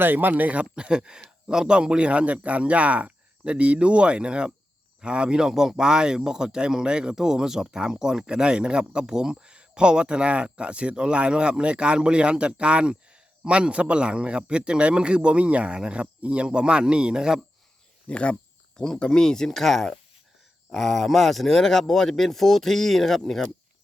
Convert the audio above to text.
ได้มันเลยครับ เราต้องบริหารจัดการหญ้าได้ดีด้วยนะครับ ถ้าพี่น้องป้องปายบ่เข้าใจหม่องใดก็โทรมาสอบถามก่อนก็ได้นะครับกับผมพ่อวัฒนาเกษตรออนไลน์นะครับ ในการบริหารจัดการ มันสำปะหลังนะครับเพชรจังไดมันคือบ่มีหญ้านะครับอีหยังประมาณนี้นะครับ นี่ครับ ผมก็มีสินค้า มาเสนอนะครับบ่ว่าจะเป็นโฟทีนะครับนี่ครับ